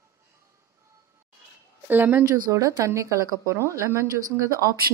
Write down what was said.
Lemon ஜூஸோட தண்ணி கலக்க போகிறோம். Lemon ஜூஸுங்கிறது option.